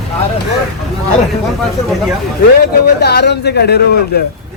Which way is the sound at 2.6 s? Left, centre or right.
Left.